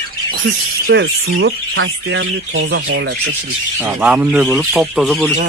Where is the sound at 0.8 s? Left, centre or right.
Right.